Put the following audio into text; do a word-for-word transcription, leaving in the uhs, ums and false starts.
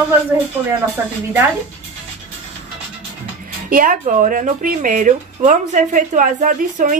Vamos responder a nossa atividade? E agora, no primeiro, vamos efetuar as adições.